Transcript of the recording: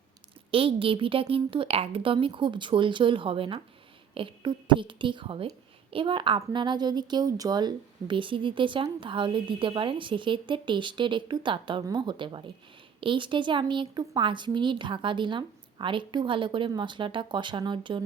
এই গ্রেভিটা কিন্তু একদমই খুব ঝোল ঝোল হবে না, একটু ঠিক ঠিক হবে। এবার আপনারা যদি কেউ জল বেশি দিতে চান তাহলে দিতে পারেন, সেক্ষেত্রে টেস্টের একটু তারতম্য হতে পারে। এই স্টেজে আমি একটু 5 মিনিট ঢাকা দিলাম আর একটু ভালো করে মশলাটা কষানোর জন্য।